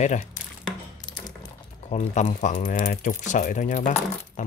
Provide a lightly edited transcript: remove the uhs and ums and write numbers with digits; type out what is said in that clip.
Hết rồi. Còn tầm khoảng chục sợi thôi nha bác. Tầm.